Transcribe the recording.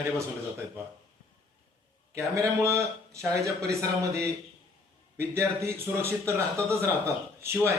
बसवले जात आहेत. पहा, कॅमेऱ्यामुळं शाळेच्या परिसरामध्ये विद्यार्थी सुरक्षित तर राहतातच राहतात, शिवाय.